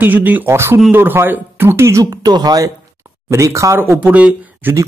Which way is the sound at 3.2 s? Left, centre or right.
Right.